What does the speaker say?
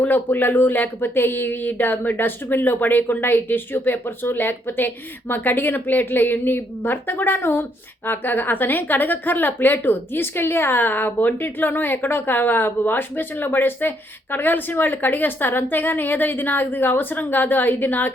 పుల్లలు లేకపోతే ఈ డస్ట్బిన్లో పడేయకుండా ఈ టిష్యూ పేపర్సు, లేకపోతే మా కడిగిన ప్లేట్లు ఇవన్నీ భర్త కూడాను అతనేం కడగక్కర్లా, ప్లేటు తీసుకెళ్ళి ఆ వంటింట్లోనో ఎక్కడో వాష్ బేసిన్లో పడేస్తే కడగాల్సిన వాళ్ళు కడిగేస్తారు. అంతేగాని ఏదో ఇది నాకు అవసరం కాదు, ఇది నాకు.